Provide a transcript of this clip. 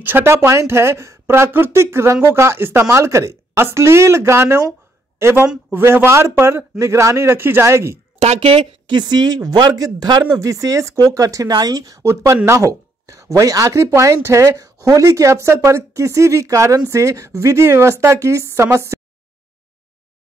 छठा पॉइंट है, प्राकृतिक रंगों का इस्तेमाल करें। अश्लील गानों एवं व्यवहार पर निगरानी रखी जाएगी ताकि किसी वर्ग धर्म विशेष को कठिनाई उत्पन्न न हो। वहीं आखिरी पॉइंट है, होली के अवसर पर किसी भी कारण से विधि व्यवस्था की समस्या।